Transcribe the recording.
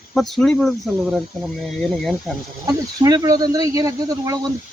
ಮತ್ತು ಸುಳಿ ಬೀಳೋದು ಸರ್ ಅದ್ರಲ್ಲಿ ಕೆಲವೊಮ್ಮೆ ಏನು ಕಾರಣ ಸರ್? ಅದು ಸುಳಿ ಬೀಳೋದಂದ್ರೆ ಈಗ ಏನಾಗ್ತದೆ, ಅದ್ರ ಒಳಗೆ ಒಂದು.